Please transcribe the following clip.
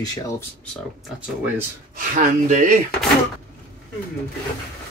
Shelves, so that's always handy.